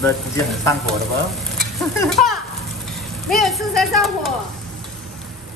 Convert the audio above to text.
那脾气很上火的不？没有吃才上火。